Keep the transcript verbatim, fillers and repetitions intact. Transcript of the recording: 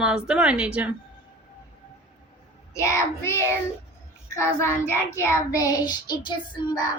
Değil mi anneciğim? Ya bir kazanacak ya beş. İkisinden.